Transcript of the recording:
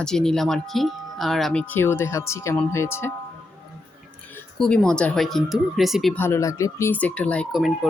সাজিয়ে নিলাম আর কি। আর আমি খেয়েও দেখাচ্ছি কেমন হয়েছে। খুবই মজার হয় কিন্তু। রেসিপি ভালো লাগলে প্লিজ একটা লাইক কমেন্ট।